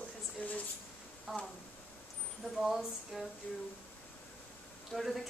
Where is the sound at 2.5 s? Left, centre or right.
Centre.